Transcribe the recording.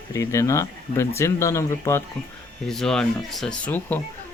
Рідина, бензин в даному випадку, візуально все сухо.